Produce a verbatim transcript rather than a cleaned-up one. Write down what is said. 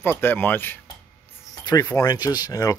About that much, three, four inches, and it'll